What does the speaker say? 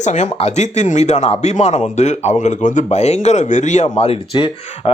சமயம் அஜித்தின் மீதான அபிமானம் வந்து அவங்களுக்கு வந்து பயங்கர வெறியாக மாறிடுச்சு.